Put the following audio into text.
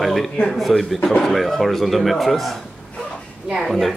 Eyelid, so it becomes like a horizontal mattress on the